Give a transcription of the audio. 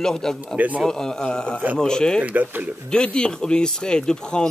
l'ordre à Moshe de dire au Israël de prendre.